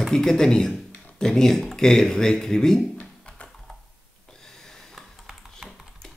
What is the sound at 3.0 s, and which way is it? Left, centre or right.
Computer keyboard, left.